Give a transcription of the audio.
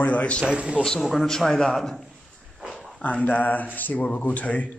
Outside people, so we're going to try that and see where we go to.